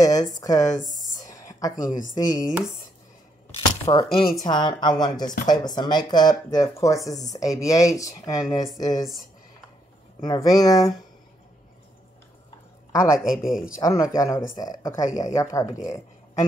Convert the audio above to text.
This, because I can use these for any time I want to just play with some makeup. Of course, this is ABH, and this is Norvina. I like ABH. I don't know if y'all noticed that. Okay, yeah, y'all probably did. And